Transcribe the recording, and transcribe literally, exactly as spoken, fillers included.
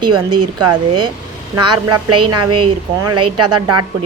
வந்து இருக்காது, நார்மலாக ப்ளைனாகவே இருக்கும். லைட்டாக தான் டாட் பிடி.